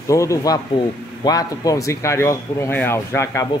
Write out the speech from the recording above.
Todo vapor. 4 pãozinhos carioca por R$1. Já acabou,